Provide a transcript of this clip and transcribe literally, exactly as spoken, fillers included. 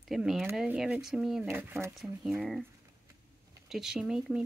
Did Amanda give it to me and therefore it's in here? Did she make me